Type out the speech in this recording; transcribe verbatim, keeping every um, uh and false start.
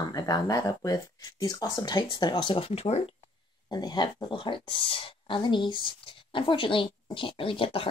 Um, I bound that up with these awesome tights that I also got from Torrid, and they have little hearts on the knees. Unfortunately, I can't really get the heart.